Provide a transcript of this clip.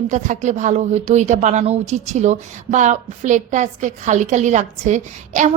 থাকলে ভালো হতো, এটা বানানো উচিত ছিল, বা প্লেটটা আজকে খালি খালি লাগছে, এমন।